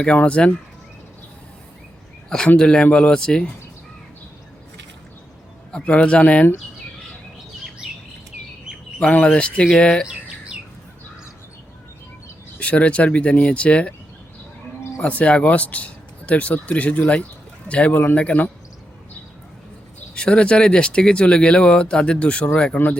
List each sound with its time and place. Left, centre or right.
0.0 s speech: centre
2.6 s speech: centre
5.7 s speech: left
9.0 s speech: left
10.1 s bird: centre
12.5 s speech: left
15.0 s speech: left
20.1 s speech: centre